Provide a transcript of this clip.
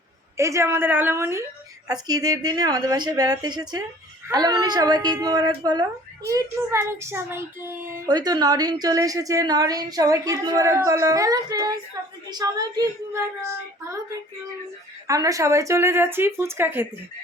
এই যে আমাদের আলামণি আজকে ঈদের দিনে আমাদের বাসায় বেড়াতে এসেছে। আলামণি, সবাইকে ঈদ মোবারক বলো। ঈদ মুবারক সবাইকে। ওই তো নরিন চলে এসেছে। নরিন, সবাইকে ঈদ মোবারক বলো। হ্যালো ফ্রেন্ডস, আপনাকে সবাইকে ঈদ মুবারক, ভালো থাকুন। আমরা সবাই চলে যাচ্ছি ফুচকা খেতে।